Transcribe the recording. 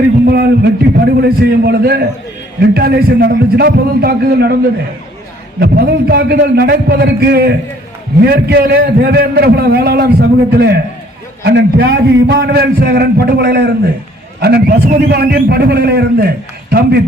கும்பலால் வெட்டி படுகொலை செய்யும் பொழுது ரிட்டாலியேஷன் நடந்துச்சுன்னா பதில் தாக்குதல் நடந்தது. இந்த பதில் தாக்குதல் நடப்பதற்கு இயற்கையிலே தேவேந்திர குல வேளாளர் சமூகத்திலே அண்ணன் தியாகி இமானுவேல் சேகரன் படுகொலையில இருந்து, அண்ணன் பசுபதி பாண்டியன் படுகொலையில இருந்து, தம்பி